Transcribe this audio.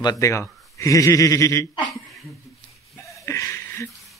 मत दिखाओ।